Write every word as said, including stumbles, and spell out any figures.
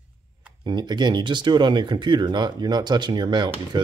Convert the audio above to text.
And again, you just do it on your computer, not you're not touching your mount because